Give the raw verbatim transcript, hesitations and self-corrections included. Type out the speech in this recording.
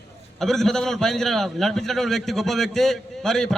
అభివృద్ధి పథంలో పయనించిన నడిపించినటువంటి వ్యక్తి, గొప్ప వ్యక్తి. మరి.